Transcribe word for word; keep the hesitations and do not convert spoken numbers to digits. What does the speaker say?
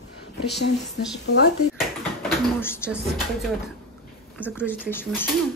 Прощаемся с нашей палатой. Муж сейчас пойдет загрузить вещи в машину.